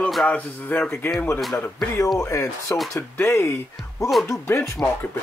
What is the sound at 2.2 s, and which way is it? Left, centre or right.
Speech, left.